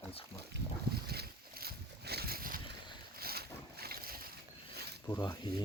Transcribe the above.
Çıxmaq. Bura.